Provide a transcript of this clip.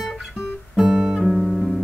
(no speech)